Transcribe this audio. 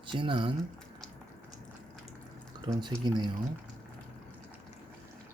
진한 그런 색이네요.